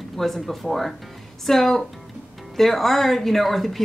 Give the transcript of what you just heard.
Wasn't before. So there are, you know, orthopedic